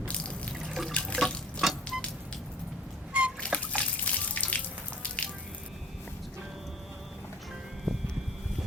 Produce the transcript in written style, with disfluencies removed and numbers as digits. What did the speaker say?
(no speech)